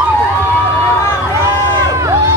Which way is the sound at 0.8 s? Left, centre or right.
Left.